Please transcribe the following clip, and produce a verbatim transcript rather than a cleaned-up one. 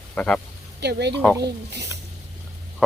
นะครับ เก็บไว้ดู ขอ เล่น